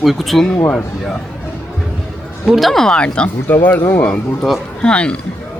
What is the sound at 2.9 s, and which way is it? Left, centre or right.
Speech, centre.